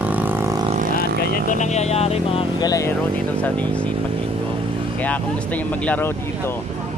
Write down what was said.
Yan, ganyan to nangyayari mga kagalaero dito sa DC pag Linggo. Kaya kung gusto niyo maglaro dito,